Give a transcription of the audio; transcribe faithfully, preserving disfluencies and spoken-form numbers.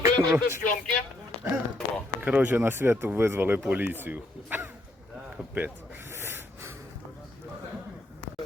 Короче, на Світу визвали поліцію. Капець.